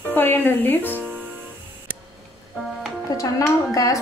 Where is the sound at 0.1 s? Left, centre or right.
Left.